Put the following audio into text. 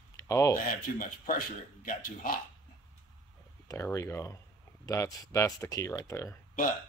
Oh. They have too much pressure. It got too hot. There we go. That's the key right there. But